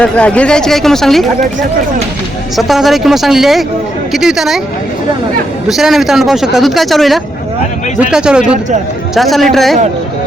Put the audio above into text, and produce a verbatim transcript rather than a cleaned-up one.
गिरगायची काय किंमत सांगली? सत्तर हजार किंमत सांगलेली आहे. किती वितान आहे? दुसऱ्या. मित्रांनो, पाहू शकता. दूध काय चालू आहे? दूध काय चालू आहे? दूध चार चार लिटर आहे.